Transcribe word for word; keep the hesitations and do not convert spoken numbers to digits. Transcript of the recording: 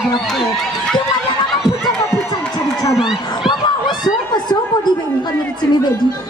Ke ngwanyana maphutha maphutha ntšha ditšhaba ba ba go soko soko dibeng ga meriti mebedi.